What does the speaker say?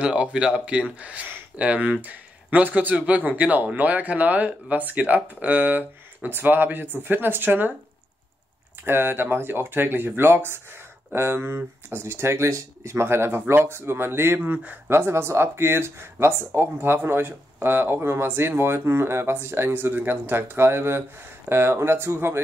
Auch wieder abgehen. Nur als kurze Überbrückung, genau, neuer Kanal, was geht ab? Und zwar habe ich jetzt einen Fitness-Channel, da mache ich auch tägliche Vlogs, also nicht täglich, ich mache halt einfach Vlogs über mein Leben, was einfach so abgeht, was auch ein paar von euch auch immer mal sehen wollten, was ich eigentlich so den ganzen Tag treibe. Und dazu kommt